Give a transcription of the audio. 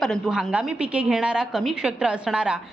परंतु हंगामी पिके घेणारा, कमी क्षेत्र असणारा.